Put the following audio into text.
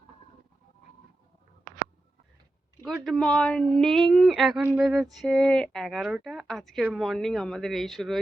Good morning, এখন বেজেছে 11টা। আজকের মর্নিং আমাদের এই শুরু।